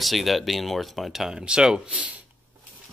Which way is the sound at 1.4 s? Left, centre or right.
Centre.